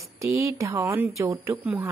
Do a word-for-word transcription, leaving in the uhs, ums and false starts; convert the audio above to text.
ধন যৌতুক।